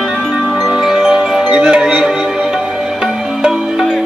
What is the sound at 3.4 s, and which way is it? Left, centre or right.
Music, centre.